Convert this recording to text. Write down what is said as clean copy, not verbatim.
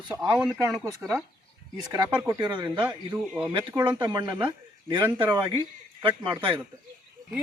So ಆ ಒಂದು ಕಾರಣಕ್ಕೋಸ್ಕರ ಈ ಸ್ಕ್ರಾಪರ್ ಕೊಟ್ಟಿರೋದ್ರಿಂದ ಇದು ಮೆತ್ಕೊಳ್ಳೋಂಥ ಮಣ್ಣನ್ನು ನಿರಂತರವಾಗಿ ಕಟ್ ಮಾಡ್ತಾ ಇರುತ್ತೆ.